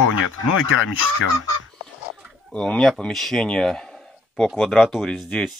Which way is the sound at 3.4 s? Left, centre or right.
Centre.